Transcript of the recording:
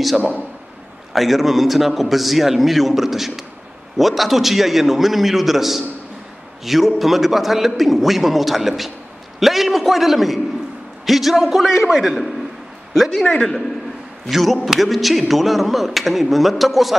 የሚሰማው። አይገርምም? እንትና እኮ በዚህ ያህል ሚሊዮን ብር ተሸጠ። ወጣቶች እያየን ነው ምን የሚሉ ድረስ Europe መግባት አለብኝ ወይ መሞት አለብኝ። ለኢልም እኮ አይደለም ይሄ ሂጅራው እኮ ለኢልም አይደለም፣ ለዲን አይደለም። Europe ገብቼ ዶላርማ ቀኔ መተኮስ።